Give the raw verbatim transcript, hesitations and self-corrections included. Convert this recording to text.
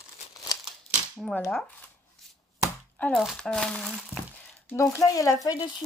Voilà. Alors, euh, donc là, il y a la feuille de suivi.